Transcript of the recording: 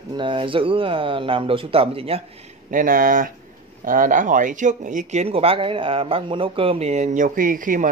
giữ làm đồ sưu tầm chị nhé. Nên là đã hỏi trước ý kiến của bác ấy là bác muốn nấu cơm thì nhiều khi khi mà.